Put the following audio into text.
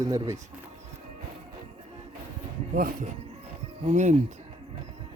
Enervezi. Warte. Moment.